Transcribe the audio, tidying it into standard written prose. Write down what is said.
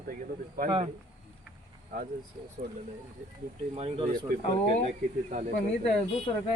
गेलो होतो पाणी आजच सोडलेलं आहे, म्हणजे बिबटे माणिकडोहला सोडलं. अहो, किती चालेल? पण इथं दुसरं काय?